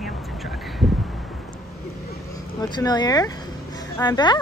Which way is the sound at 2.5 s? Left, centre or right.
Centre.